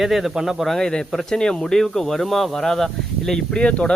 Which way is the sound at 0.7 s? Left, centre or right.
Centre.